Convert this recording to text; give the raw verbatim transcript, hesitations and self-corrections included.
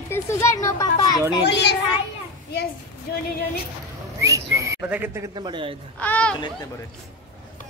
Sugar, no papa. Johnny. Yes, Johnny, Johnny. पता है कितने कितने बड़े आए थे? कितने कितने बड़े?